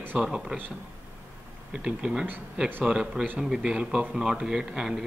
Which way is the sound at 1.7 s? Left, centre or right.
Centre.